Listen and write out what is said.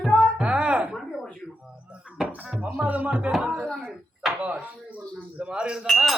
அம்மா அம்மா பேர். சபாஷ். இந்த மாதிரி இருந்தானா?